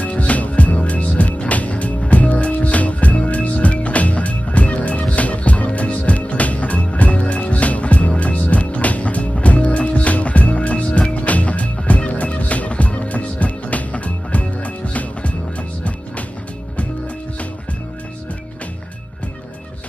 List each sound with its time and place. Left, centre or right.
0.0 s music: left